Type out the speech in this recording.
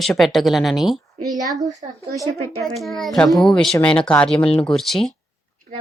సంతోషపెట్టగలనని ఎలాగూ సంతోషపెట్టగలనని ప్రభువు విషయమైన కార్యములను గూర్చి.